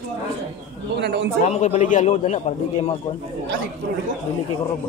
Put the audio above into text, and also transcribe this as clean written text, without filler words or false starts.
Namo kay baligya load ana para di kay magkuan. Dili kay kurog ba.